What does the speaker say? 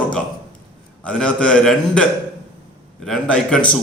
ഓർക്കാം. അതിനകത്ത് രണ്ട് ഐക്കൺസ്.